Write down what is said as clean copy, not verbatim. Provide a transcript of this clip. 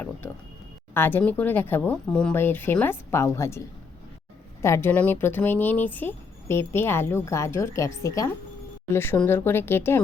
স্বাগত। আজ আমি করে দেখাবো মুম্বাইয়ের ফেমাস পাওভাজি। তার জন্য আমি প্রথমেই নিয়ে নিয়েছি পেঁপে, আলু, গাজর, ক্যাপসিকাম। এগুলো সুন্দর করে কেটে আমি